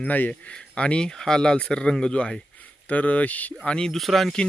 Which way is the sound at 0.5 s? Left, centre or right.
Left.